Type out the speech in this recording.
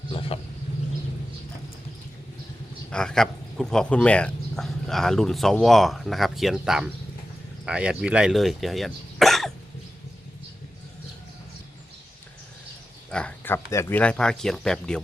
นะครับ ครับคุณพ่อคุณแม่ รุ่นสวนะครับ เขียนตาม แอดวิไลเลยเดี๋ยวแอด ครับแอดวิไลพาเขียนแป๊บเดียว